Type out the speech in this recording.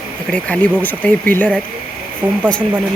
इकडे खाली बघू शकता, हे पिलर आहेत, फोमपासून बनवले.